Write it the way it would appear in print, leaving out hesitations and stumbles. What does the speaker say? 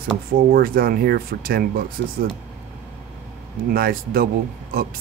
And Fourwerx down here for 10 bucks. It's a nice double up